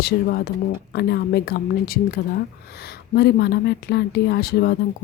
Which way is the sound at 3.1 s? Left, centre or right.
Left.